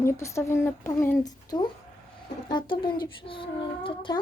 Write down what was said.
Postawione pomiędzy tu, a to będzie przesunięte tam.